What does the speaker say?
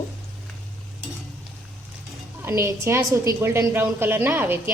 અને જ્યાં સુધી golden brown colour ના આવે ત્યાં.